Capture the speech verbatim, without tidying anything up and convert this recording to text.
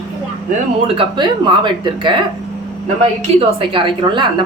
இது மூணு கப்பு மாவு எடுத்திருக்கேன். நம்ம இட்லி தோசைக்கு அரைக்கிறோம்ல, அந்த.